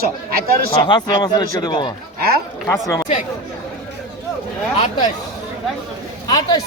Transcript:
1300। হাসরা মাছ রেখে দেবো। হ্যাঁ। হাসরা। 28 28।